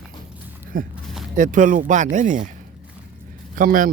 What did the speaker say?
เอ็ดเพื่อลูกบ้านได้นี่คำแมน